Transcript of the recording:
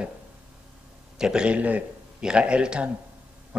Der Brille ihrer Eltern.